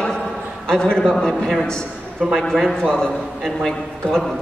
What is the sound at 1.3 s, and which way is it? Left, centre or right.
A man's voice, centre.